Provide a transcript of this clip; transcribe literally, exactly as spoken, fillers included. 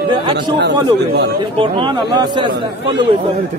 The actual followers. In Quran, Allah says that followers of.